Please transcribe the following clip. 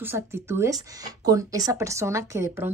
Tus actitudes con esa persona que de pronto